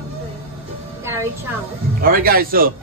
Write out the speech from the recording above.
Gary Chang. All right, guys, so.